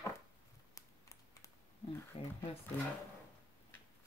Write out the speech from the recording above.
Okay, let's see.